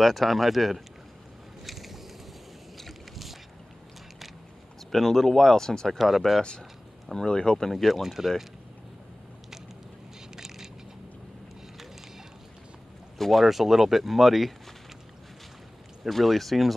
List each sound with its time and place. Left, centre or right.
0.0 s speech: centre
1.6 s a sound: centre
4.9 s speech: centre
5.9 s speech: centre
7.2 s speech: left
7.7 s speech: centre
10.3 s a sound: centre
13.2 s speech: centre
13.5 s speech: centre
16.0 s speech: centre